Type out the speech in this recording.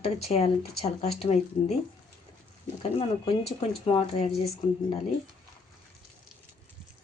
చేయాలంటే చాలా కష్టమవుతుంది. అందుకని మనం కొంచెం కొంచెం వాటర్ యాడ్ చేసుకుంటూ ఉండాలి.